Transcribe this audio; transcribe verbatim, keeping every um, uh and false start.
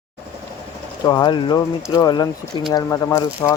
તો હાલો મિત્રો, અલંગ શિપિંગ યાર્ડમાં તમારું સ્વાગત.